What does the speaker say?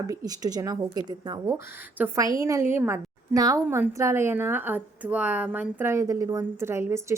ಇಷ್ಟು ಜನ ಹೋಗಿದ್ದಿದ್ದು ನಾವು. ಸೊ ಫೈನಲಿ ನಾವು ಮಂತ್ರಾಲಯನ ಅಥವಾ ಮಂತ್ರಾಲಯದಲ್ಲಿರುವಂಥ ರೈಲ್ವೆ ಸ್ಟೇಷನ್.